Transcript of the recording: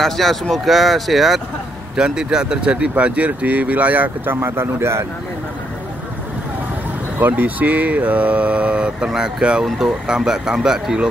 Semoga sehat dan tidak terjadi banjir di wilayah Kecamatan Undaan. Kondisi tenaga untuk tambak-tambak di